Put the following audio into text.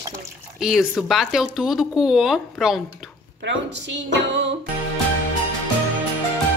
Isso, bateu tudo, coou, pronto. Prontinho!